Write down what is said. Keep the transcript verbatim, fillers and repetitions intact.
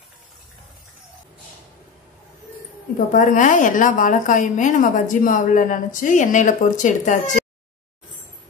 இப்போ பாருங்க, எல்லா வாழைக்காயுமே நம்ம பஜ்ஜி மாவில் நனைச்சி எண்ணெயில் பொரிச்சு எடுத்தாச்சு.